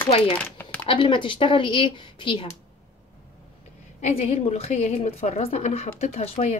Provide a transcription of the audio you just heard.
شوية قبل ما تشتغلي إيه فيها. ادي اهي الملوخية اهي المتفرزه، أنا حطيتها شوية.